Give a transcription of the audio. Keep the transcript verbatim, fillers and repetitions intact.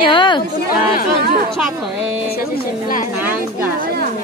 Ừ.